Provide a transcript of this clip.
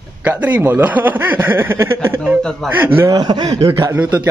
Gak terima loh. Gak nutut, Pak. Lah, ya gak nutut.